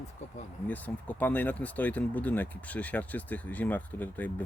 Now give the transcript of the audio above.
Wkopane. Nie są wkopane i na tym stoi ten budynek i przy siarczystych zimach, które tutaj